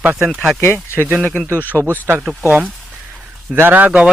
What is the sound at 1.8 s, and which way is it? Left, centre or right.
Speech, right.